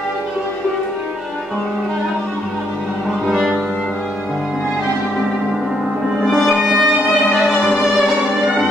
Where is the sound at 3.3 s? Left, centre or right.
Centre.